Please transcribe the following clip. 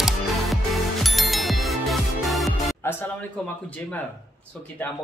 Assalamualaikum, aku Jamal. So kita.